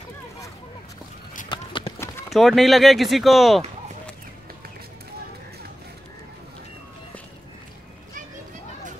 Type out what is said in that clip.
चोट नहीं लगे किसी को।